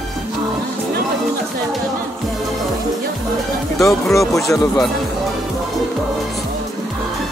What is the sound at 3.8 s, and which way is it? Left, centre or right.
Speech, centre.